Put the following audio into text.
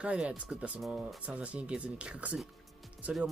海外で作ったその三叉神経痛に効く薬、それを